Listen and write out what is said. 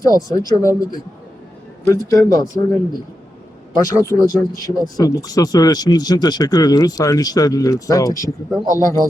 Alsa hiç önemli değil. Verdiklerini de alsa önemli değil. Başka soracağınız bir şey varsa Bu kısa söyleşimiz için teşekkür ediyoruz. Hayırlı işler diliyoruz. Sağ olun. ben teşekkür ederim. Allah razı